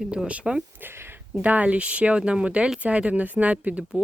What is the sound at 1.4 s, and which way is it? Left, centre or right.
Speech, right.